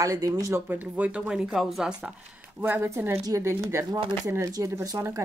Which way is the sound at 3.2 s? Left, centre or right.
Right.